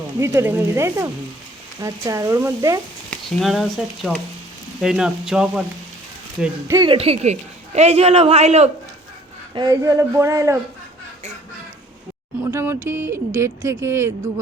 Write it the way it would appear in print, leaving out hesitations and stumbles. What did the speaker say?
ভিতরে মুড়ি, তাই তো? আচ্ছা, আর ওর মধ্যে সিঙ্গারা আছে, চপ, এই না চপ আর পেঁয়াজি। ঠিক আছে, ঠিক আছে। এই যে হলো ভাই লোক, এই যে হলো বোনাই লোক। মোটামুটি 1.5 থেকে 2।